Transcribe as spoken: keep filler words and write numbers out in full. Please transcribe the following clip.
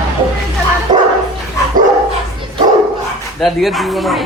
അധികം.